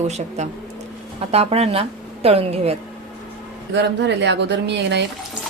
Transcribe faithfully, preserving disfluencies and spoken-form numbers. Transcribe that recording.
शकता. आता आपण यांना तळून घेऊयात. गरम झालेले अगोदर मी एक ना एक.